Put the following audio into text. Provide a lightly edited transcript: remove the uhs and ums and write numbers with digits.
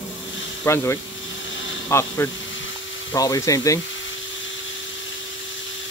Brunswick, Oxford, probably the same thing.